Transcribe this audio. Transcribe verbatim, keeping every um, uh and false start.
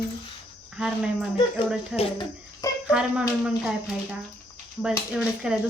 हार नाही मानायची एवढंच ठरवलं. हार मानून मग काय फायदा? बस एवढंच करायचं.